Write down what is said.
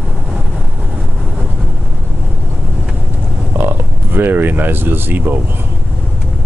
Very nice gazebo.